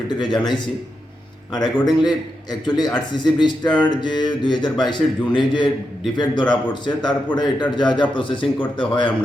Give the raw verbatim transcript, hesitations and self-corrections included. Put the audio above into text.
জানাইছি। আর accordingly actually RCC ব্রিজটার যে দুই হাজার বাইশের জুনে যে ডিফেক্ট ধরা পড়ছে, তারপরে এটার যা যা প্রসেসিং করতে হয় আমরা।